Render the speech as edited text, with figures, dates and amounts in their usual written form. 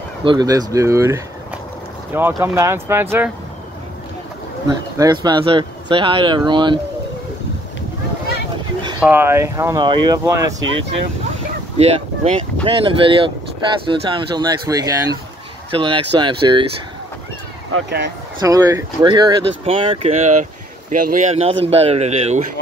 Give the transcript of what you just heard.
Look at this dude. You all come down, Spencer? There's Spencer. Say hi to everyone. Hi. I don't know. Are you uploading this to YouTube? Yeah. Random video. Just passing the time until next weekend. Till the next Sign Up Series. Okay. So we're here at this park because we have nothing better to do.